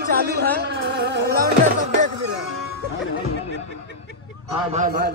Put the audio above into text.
चालू है, लौंडे सब देख भी रहे हैं।